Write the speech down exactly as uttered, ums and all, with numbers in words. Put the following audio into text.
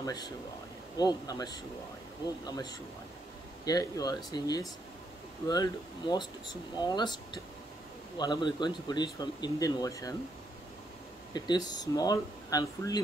Namah Shivaya. Om Namah Shivaya. Om Namah Shivaya. Here you are seeing is world most smallest Valampuri conch produced from Indian Ocean. It is small and fully.